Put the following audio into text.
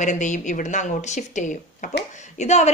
അവരെന്ത് ചെയ്യും? ഇവിടുന്ന് അങ്ങോട്ട് ഷിഫ്റ്റ് ചെയ്യും. അപ്പോൾ ഇത് അവർ.